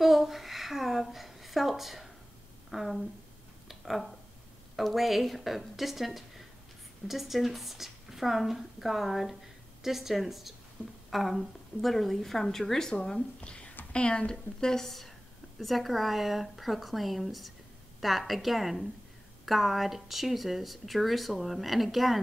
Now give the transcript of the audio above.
People have felt away, distanced from God, distanced literally from Jerusalem. And this Zechariah proclaims that again, God chooses Jerusalem. And again,